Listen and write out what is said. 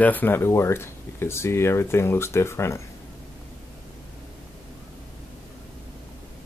Definitely worked. You can see everything looks different.